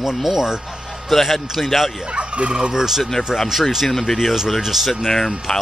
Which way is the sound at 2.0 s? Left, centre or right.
Right.